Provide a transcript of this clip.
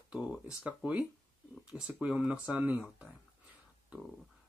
तो इससे कोई नुकसान नहीं होता है। तो।